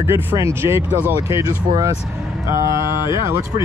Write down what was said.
Our good friend Jake does all the cages for us. Yeah, it looks pretty